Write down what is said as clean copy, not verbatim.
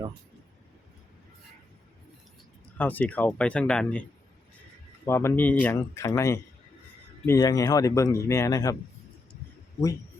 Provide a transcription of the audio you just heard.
เฮาสิเข้าไปทางด้านนี้ ว่ามันมีอิหยังข้างใน มีอิหยังให้เฮาได้เบิ่งอีกแหน่นะครับ อุ้ย